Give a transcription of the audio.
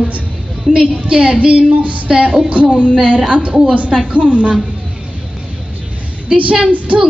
Mycket vi måste och kommer att åstadkomma. Det känns tungt.